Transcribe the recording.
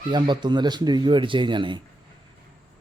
ഈ 51 ലക്ഷം രൂപയ്ക്ക് മേടിച്ച് കഴിഞ്ഞാണേ.